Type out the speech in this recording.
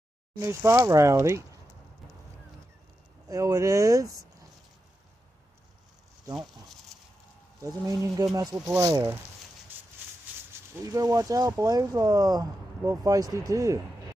New spot, Rowdy. Oh, it is. Doesn't mean you can go mess with Player. Well, you better watch out. Player's a little feisty too.